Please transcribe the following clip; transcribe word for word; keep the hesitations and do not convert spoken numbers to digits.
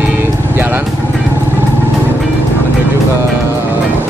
Jalan menuju ke.